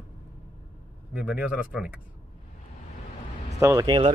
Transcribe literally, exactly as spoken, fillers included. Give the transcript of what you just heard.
Bienvenidos a las crónicas. Estamos aquí en el área.